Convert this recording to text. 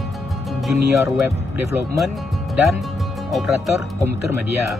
Junior Web Development, dan Operator Komputer Media.